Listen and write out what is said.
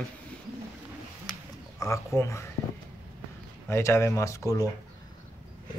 Acum, aici avem masculul.